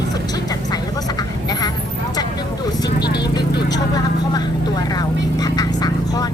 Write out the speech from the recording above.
สดชื่นแจ่มใสแล้วก็สะอาดนะคะ จะดึงดูดสิ่งดีๆ ดึงดูดโชคลาภเข้ามาหาตัวเราถ้าสามข้อ